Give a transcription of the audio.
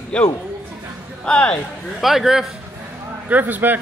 Yo. Hi. Bye, Griff. Griff is back.